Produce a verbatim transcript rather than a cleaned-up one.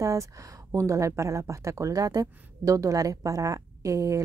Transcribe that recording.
Un dólar para la pasta Colgate, dos dólares para el